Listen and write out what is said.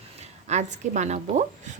আজকে বানাবো।